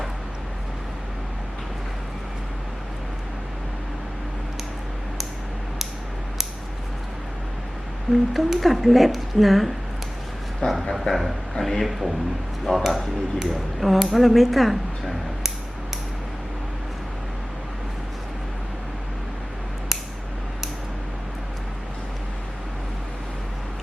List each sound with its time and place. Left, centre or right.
8.1 s speech: centre
10.6 s speech: left
11.1 s a man's voice: centre
11.5 s speech: centre